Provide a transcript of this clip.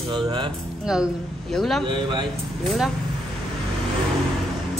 Ngừ hả? Ngừ dữ lắm. Ghê vậy. Dữ lắm.